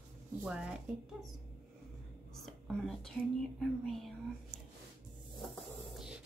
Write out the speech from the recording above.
What it does. So I'm going to turn you around.